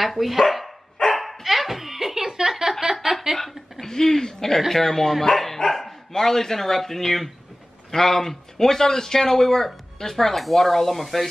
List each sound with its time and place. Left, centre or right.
0.0 s speech: centre
1.1 s dog: centre
2.8 s a sound: centre
3.8 s speech: centre